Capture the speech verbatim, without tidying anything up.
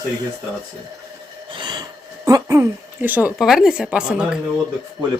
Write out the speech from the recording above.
Регистрации. І що, повернеться пасинок? Анальный отдых в поле.